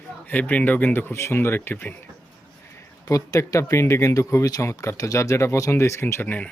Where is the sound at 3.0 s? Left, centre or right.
Left.